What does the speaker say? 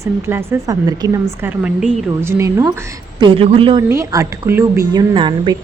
Classes అందరికీ నమస్కారం అండి. ఈరోజు నేను పెరుగులోని అటుకులు బియ్యం నానబెట్టి.